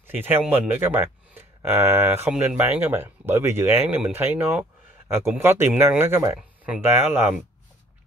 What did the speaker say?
Thì theo mình nữa các bạn, không nên bán các bạn, bởi vì dự án này mình thấy nó cũng có tiềm năng đó các bạn. Thành ra là.